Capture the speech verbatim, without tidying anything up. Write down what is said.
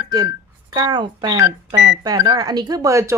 เจ็ดเก้าแปดแปดแปดเนาะค่ะอันนี้คือเบอร์โจ